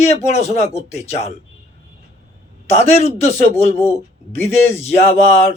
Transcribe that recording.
পড়াশোনা করতে চান, তাদের উদ্দেশ্যে বলবো, বিদেশ যাওয়ার।